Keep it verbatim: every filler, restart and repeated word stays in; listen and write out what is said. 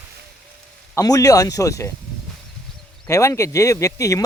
અમૂલ્ય અંશો છે. કહેવાય ને કે જે વ્યક્તિ હિંમત.